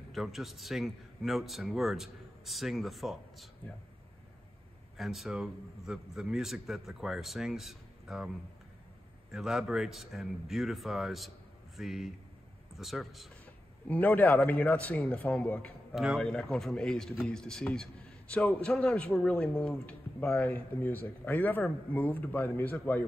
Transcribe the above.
Don't just sing notes and words, sing the thoughts. Yeah. And so the music that the choir sings elaborates and beautifies the service. No doubt. I mean, you're not singing the phone book. No. You're not going from A's to B's to C's. So sometimes we're really moved by the music. Are you ever moved by the music while you're